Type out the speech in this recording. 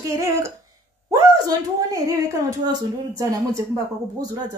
Here wazondiona here kana kuti wazondiudza nhamo dzekumba kwako? Because uratidza.